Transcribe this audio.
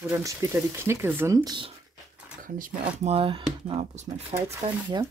Wo dann später die Knicke sind. Kann ich mir auch mal, na, wo ist mein Falzbein hier?